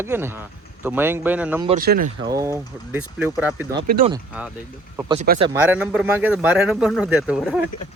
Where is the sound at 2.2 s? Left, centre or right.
Centre.